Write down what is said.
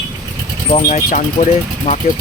গঙ্গায় চান করে মাকে।